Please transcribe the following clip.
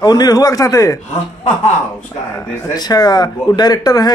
और निरहुआ के साथ है? हाँ, उसका एड्रेस है। अच्छा, वो डायरेक्टर है।